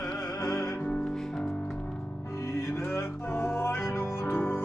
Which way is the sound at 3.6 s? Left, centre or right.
Left.